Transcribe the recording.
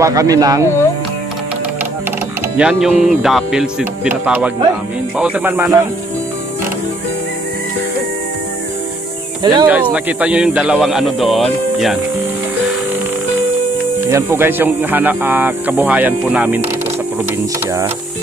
Kami ng yan yung dapil tinatawag namin. Baote man manang. Yan guys, nakita nyo yung dalawang ano doon. Yan. Yan po guys yung kabuhayan po namin dito sa probinsya.